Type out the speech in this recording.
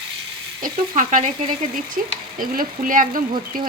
একটু ফাঁকা রেখে রেখে দিচ্ছি, এগুলো ফুলে একদম ভর্তি হয়ে।